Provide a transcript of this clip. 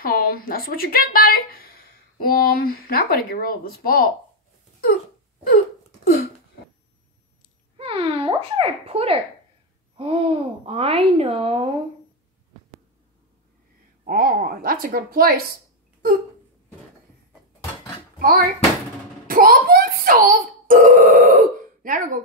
That's what you get, buddy. Well, now I'm gonna get rid of this ball. Where should I put it? Oh, I know. Oh, that's a good place. All right. Problem solved. Now to go.